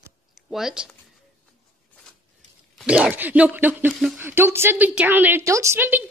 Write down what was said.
What? No, no, no, no. Don't send me down there. Don't send me.